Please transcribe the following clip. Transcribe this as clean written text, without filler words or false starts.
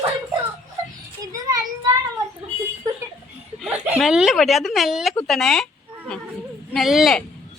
ഇത് നല്ലോണം പൊട്ടും. മെല്ലെ പൊടി, അത് മെല്ലെ കുത്തണേ, മെല്ലെ.